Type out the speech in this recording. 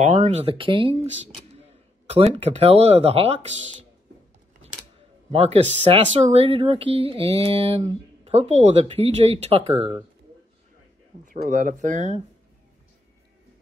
Barnes of the Kings, Clint Capela of the Hawks, Marcus Sasser rated rookie, and purple with a PJ Tucker. Throw that up there.